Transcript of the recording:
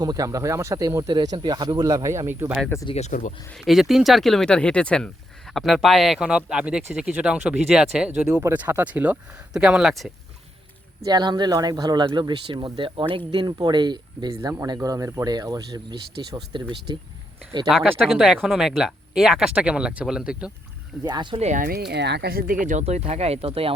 মুখোমুখি আমরা হই। আমার সাথে এই মুহূর্তে রয়েছেন প্রিয় হাবিবুল্লাহ ভাই। আমি একটু ভাইয়ের কাছে জিজ্ঞেস করব, এই যে 3-4 কিলোমিটার হেঁটেছেন, আপনার পায়ে এখন আমি দেখছি যে কিছুটা অংশ ভিজে আছে, যদি উপরে ছাতা ছিল, তো কেমন লাগছে? যে আলহামদুলিল্লাহ অনেক ভালো লাগলো। বৃষ্টির মধ্যে অনেক দিন পরেই ভিজলাম, অনেক গরমের পরে অবশ্যই বৃষ্টি, স্বস্তির বৃষ্টি। এটা অনেক আকাশটা কিন্তু আনন্দ। এখনো মেঘলা, এই আকাশটা কেমন লাগছে বলেন তো একটু? যে আসলে আমি আকাশের দিকে যতই থাকাই ততই।